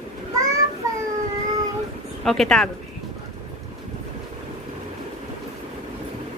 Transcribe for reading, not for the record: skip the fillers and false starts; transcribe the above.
Okay తాగు.